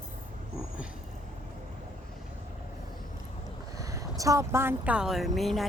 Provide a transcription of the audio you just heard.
ชอบบ้านเก่าแบบนี้นะ